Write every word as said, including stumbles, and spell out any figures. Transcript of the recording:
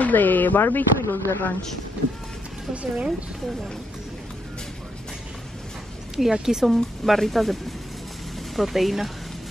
De barbecue y los de ranch. Los de ranch. Y aquí son barritas de proteína.